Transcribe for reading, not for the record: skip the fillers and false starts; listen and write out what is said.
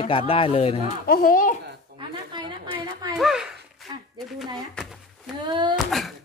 ากาศได้เลยนะฮะ โอ้โห อ่ะนับไปนับไปนับไป อ่ะเดี๋ยวดูหน่อยนะหนึ่ง